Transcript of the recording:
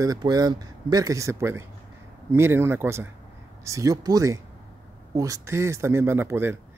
Ustedes puedan ver que sí se puede. Miren una cosa, si yo pude, ustedes también van a poder.